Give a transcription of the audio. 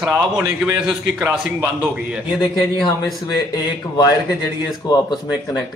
खराब होने की वजह से उसकी क्रॉसिंग बंद हो गई है। ये देखें जी, हम इस एक वायर के जरिए इसको आपस में कनेक्ट।